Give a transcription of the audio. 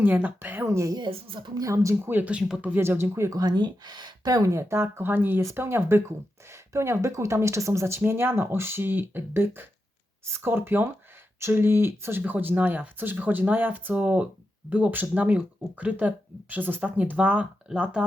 Na pełnię, Jezu, zapomniałam, dziękuję, ktoś mi podpowiedział, dziękuję, kochani. Pełnię, tak, kochani, jest pełnia w byku. Pełnia w byku i tam jeszcze są zaćmienia na osi byk, skorpion, czyli coś wychodzi na jaw. Coś wychodzi na jaw, co było przed nami ukryte przez ostatnie 2 lata.